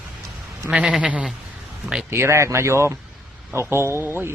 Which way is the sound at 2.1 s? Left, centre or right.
Right.